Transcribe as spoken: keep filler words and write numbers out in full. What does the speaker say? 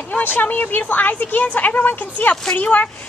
You wanna show me your beautiful eyes again so everyone can see how pretty you are?